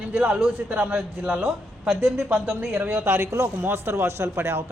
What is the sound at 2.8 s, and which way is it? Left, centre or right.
A man's voice, right.